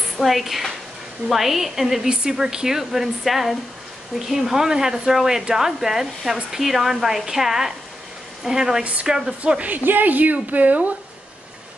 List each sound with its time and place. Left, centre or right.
0.2 s a woman's voice: centre
9.6 s a woman's voice: right